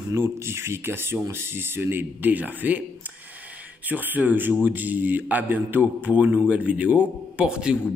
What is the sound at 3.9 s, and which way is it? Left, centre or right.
A man's voice, right.